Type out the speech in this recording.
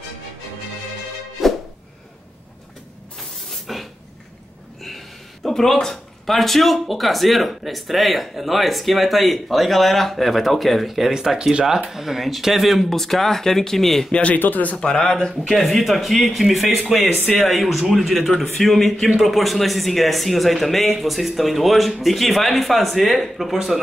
Tô pronto. Partiu o caseiro, pré-estreia, é nóis, quem vai tá aí? Fala aí, galera. É, vai tá o Kevin. Kevin está aqui já. Obviamente. Kevin veio me buscar, Kevin que me ajeitou toda essa parada. O Kevito aqui, que me fez conhecer aí o Júlio, diretor do filme, que me proporcionou esses ingressinhos aí também, vocês que estão indo hoje, e que vai me fazer proporcionar